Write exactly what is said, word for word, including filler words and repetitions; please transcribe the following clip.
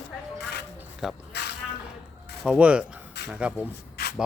ครับ power นะครับผม